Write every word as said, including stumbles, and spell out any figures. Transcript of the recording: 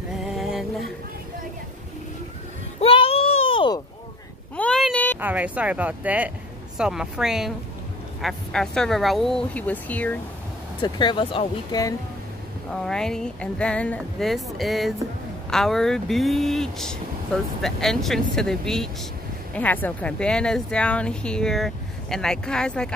And Raul! Morning! All right, sorry about that. Saw my friend, our, our server Raul, he was here, took care of us all weekend. Alrighty, and then this is our beach. So this is the entrance to the beach. It has some cabanas down here. And like guys, like